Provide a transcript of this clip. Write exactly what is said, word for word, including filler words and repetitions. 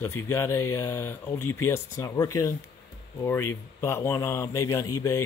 So if you've got a uh, old U P S that's not working, or you've bought one on maybe on eBay.